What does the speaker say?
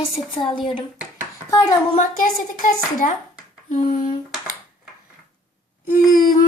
Seti alıyorum. Pardon, bu makyaj seti kaç lira?